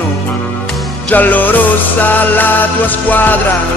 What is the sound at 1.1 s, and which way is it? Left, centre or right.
Music, left.